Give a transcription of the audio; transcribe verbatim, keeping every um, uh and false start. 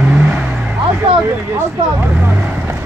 Az daha gel, az daha gel.